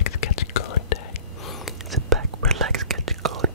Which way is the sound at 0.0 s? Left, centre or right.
Left.